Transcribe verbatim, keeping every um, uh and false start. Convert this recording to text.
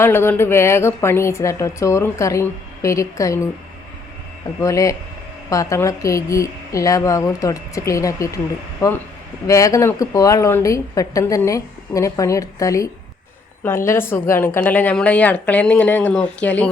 ഉള്ളതുകൊണ്ട് വേഗം പണി കഴിച്ചതാട്ടോ. ചോറും കറിയും പെരുക്കതിന് അതുപോലെ പാത്രങ്ങളൊക്കെ കഴുകി എല്ലാ ഭാഗവും തുടച്ച് ക്ലീൻ ആക്കിയിട്ടുണ്ട്. അപ്പം വേഗം നമുക്ക് പോകാനുള്ളതുകൊണ്ട് പെട്ടെന്ന് തന്നെ ഇങ്ങനെ പണിയെടുത്താൽ നല്ലൊരു സുഖമാണ്. കണ്ടല്ലേ, നമ്മുടെ ഈ അടുക്കളയിൽ നിന്ന് ഇങ്ങനെ നോക്കിയാൽ.